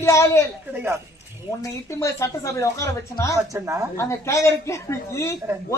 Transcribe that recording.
ஆளே இல்ல. கிடையாது. உன்னை இட்டு போய் சட்டசபையில உட்கார வச்சனா வச்சனா அங்க கேக்குற கேள்விக்கு.